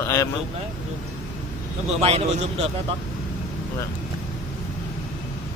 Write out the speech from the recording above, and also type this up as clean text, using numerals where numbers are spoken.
Em zoom đấy, zoom. Nó vừa bay nó vừa zoom được đó Tuấn. Dạ.